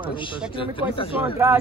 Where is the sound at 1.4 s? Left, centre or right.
Centre.